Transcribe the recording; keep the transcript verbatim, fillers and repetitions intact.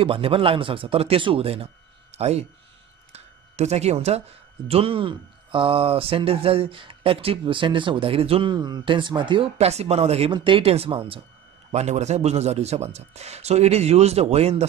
भन्ने पनि लाग्न सक्छ, तर त्यसो हुँदैन है। त्यो चाहिँ के हुन्छ, जुन सेन्टेन्स चाहिँ एक्टिभ सेन्टेन्समा हुँदाखेरि जुन टेन्समा थियो, प्यासिभ बनाउँदाखेरि पनि त्यही टेन्समा हुन्छ भन्ने कुरा चाहिँ बुझ्न जरुरी छ भन्छ। So it is used when the.